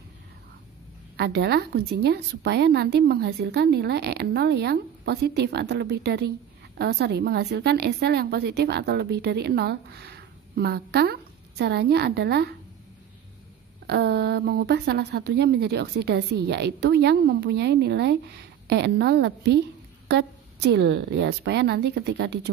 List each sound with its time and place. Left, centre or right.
1.1 s speech: right
13.8 s speech: right